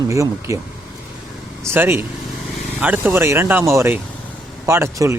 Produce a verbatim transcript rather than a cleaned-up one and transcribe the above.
மிக முக்கியம். சரி, அடுத்து வர இரண்டாம் அவரை பாடச் சொல்.